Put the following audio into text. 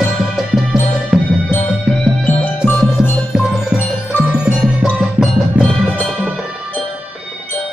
(no speech)